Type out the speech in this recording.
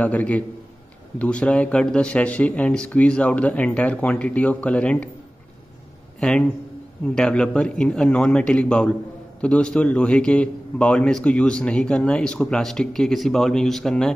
करके। दूसरा है cut the sachet and squeeze out the entire quantity of colourant and developer in a non metallic bowl. तो दोस्तों लोहे के बाउल में इसको यूज़ नहीं करना है, इसको प्लास्टिक के किसी बाउल में यूज़ करना है।